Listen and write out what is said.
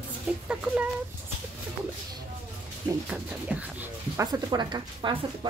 Espectacular, espectacular. Me encanta viajar. Pásate por acá, pásate por